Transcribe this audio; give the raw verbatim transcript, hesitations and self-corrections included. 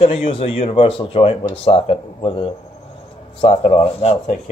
Gonna use a universal joint with a socket with a socket on it, and that'll take care.